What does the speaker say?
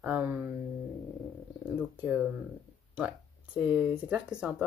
Donc, ouais, c'est clair que c'est un peu